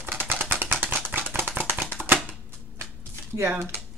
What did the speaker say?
Yeah.